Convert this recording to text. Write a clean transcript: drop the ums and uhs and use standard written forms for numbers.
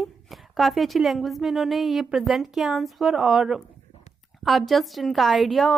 काफ़ी अच्छी लैंग्वेज में इन्होंने ये प्रेजेंट किया आंसर, और आप जस्ट इनका आइडिया।